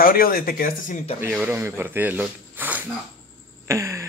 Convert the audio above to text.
De te quedaste sin internet. Oye, bro, mi partida de LOL. No.